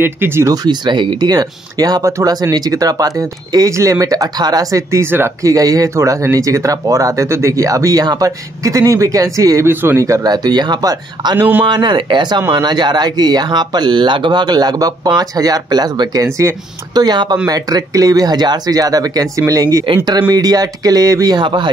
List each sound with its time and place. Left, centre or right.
0.0 s speech: right
0.5 s speech: right
5.0 s speech: right
5.4 s speech: right
9.7 s speech: right
10.0 s speech: right
11.3 s speech: right
11.6 s speech: right
16.3 s speech: right
16.9 s speech: right
21.4 s speech: right